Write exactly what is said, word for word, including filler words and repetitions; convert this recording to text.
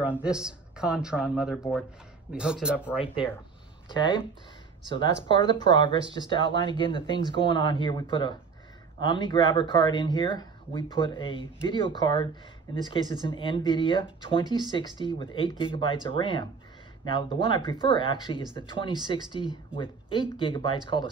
On this Kontron motherboard, we hooked it up right there, okay? So that's part of the progress. Just to outline again the things going on here, we put a Omni Grabber card in here. We put a video card. In this case, it's an NVIDIA twenty sixty with eight gigabytes of RAM. Now, the one I prefer actually is the twenty sixty with eight gigabytes called a